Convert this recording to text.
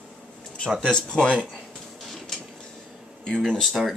So at this point, you're going to start